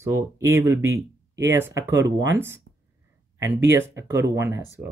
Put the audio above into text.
So A has occurred once and B has occurred one as well.